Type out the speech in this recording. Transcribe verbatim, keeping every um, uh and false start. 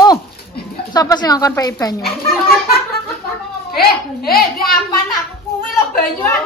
Sapa sing ngongkon P I banyu? Eh, eh, di apa aku kuwi lho banyu.